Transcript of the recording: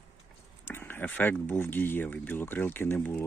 Ефект був дієвий, білокрилки не було.